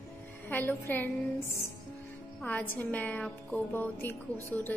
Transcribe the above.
Hello friends, आज मैं आपको बहुत ही खूबसूरत।